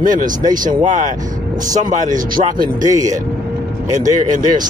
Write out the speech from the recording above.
Minutes nationwide, somebody's dropping dead, and they're.